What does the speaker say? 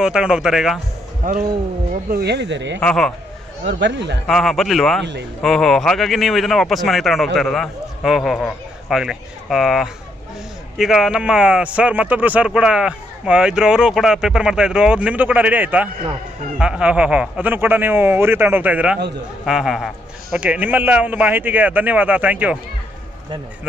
ತಗೊಂಡು ಹೋಗ್ತಾರೆ ಈಗ? ಅವರು ಒಬ್ಬರು ಹೇಳಿದ್ದಾರೆ. ಹಾಂ ಹಾಂ. ಅವರು ಬರಲಿಲ್ಲ. ಹಾಂ ಹಾಂ, ಬರಲಿಲ್ವಾ? ಇಲ್ಲ, ಇಲ್ಲ. ಓಹೋ, ಹಾಗಾಗಿ ನೀವು ಇದನ್ನು ವಾಪಸ್ ಮನೆಗೆ ತಗೊಂಡು ಹೋಗ್ತಾ ಇರೋದಾ? ಓಹೋ ಹೋ, ಆಗಲಿ. ಈಗ ನಮ್ಮ ಸರ್ ಮತ್ತೊಬ್ಬರು ಸರ್ ಕೂಡ ಇದ್ರು, ಅವರು ಕೂಡ ಪ್ರಿಪೇರ್ ಮಾಡ್ತಾ ಇದ್ರು. ಅವ್ರು ನಿಮ್ಮದು ಕೂಡ ರೆಡಿ ಆಯ್ತಾ? ಹಾಂ ಹಾಂ ಹಾಂ, ಅದನ್ನು ಕೂಡ ನೀವು ಊರಿಗೆ ತಗೊಂಡು ಹೋಗ್ತಾ ಇದ್ದೀರಾ? ಹೌದು. ಹಾಂ ಹಾಂ ಹಾಂ, ಓಕೆ. ನಿಮ್ಮೆಲ್ಲ ಒಂದು ಮಾಹಿತಿಗೆ ಧನ್ಯವಾದ. Thank you. ಧನ್ಯವಾದ.